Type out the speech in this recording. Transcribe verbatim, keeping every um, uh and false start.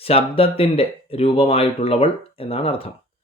ശബ്ദത്തിന്റെ രൂപമായിട്ടുള്ളവൾ എന്നാണ് അർത്ഥം.